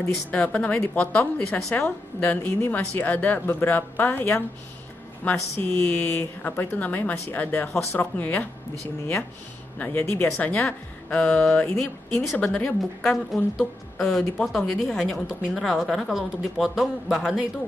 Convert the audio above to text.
Apa namanya, dipotong, disesel, dan ini masih ada beberapa yang masih apa itu namanya, masih ada host rocknya ya di sini ya. Nah, jadi biasanya ini sebenarnya bukan untuk dipotong, jadi hanya untuk mineral, karena kalau untuk dipotong bahannya itu